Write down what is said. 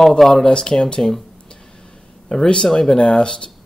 With Autodesk CAM team. I've recently been asked